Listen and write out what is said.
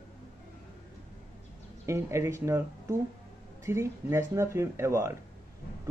In addition to 3 National Film Awards.